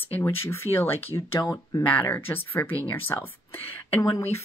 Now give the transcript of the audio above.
In which you feel like you don't matter just for being yourself. And when we